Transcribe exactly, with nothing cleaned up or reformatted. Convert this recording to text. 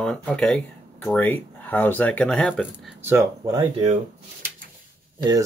Okay, great. How's that gonna happen? So what I do is